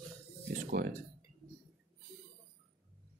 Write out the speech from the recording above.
Square.